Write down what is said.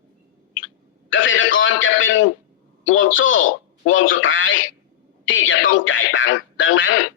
เกษตรกรจะเป็น ห่วงโซ่ห่วงสุดท้าย ที่จะต้องจ่ายตังค์ดังนั้น